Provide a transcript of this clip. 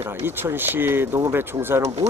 이천시 농업에 종사하는 모든.